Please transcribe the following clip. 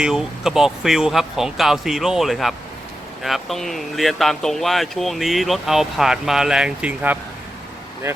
กระบอกฟิวส์ครับของ Ground Zero เลยครับ นะครับต้องเรียนตามตรงว่าช่วงนี้รถเอาผาดมาแรงจริงครับ นะ